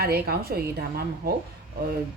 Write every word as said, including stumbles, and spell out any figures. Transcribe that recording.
တဲ့ခေါင်းလျှော်ရည်ဒါမှမဟုတ်ဟို။